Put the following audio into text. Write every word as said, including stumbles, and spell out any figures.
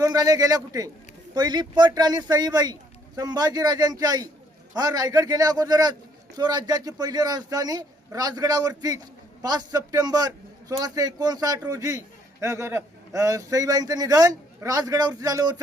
दोन राण्या गेल्या कुठे? पहिली पट राणी सईबाई, संभाजी राजांची आई. हा रायगड घेण्या अगोदरच स्वराज्याची पहिली राजधानी राजगडावरतीच पाच सप्टेंबर सोळाशे एकोणसाठ रोजी अ, ग- अ, सईबाईंचं निधन राजगडावरती झालं होतं.